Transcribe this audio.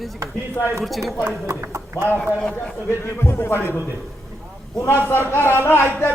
ही साहेब photo काढीत होते, बाळासाहेबांच्या सभेत ही फोटो काढीत होते. पुन्हा सरकार आलं, आयत्या.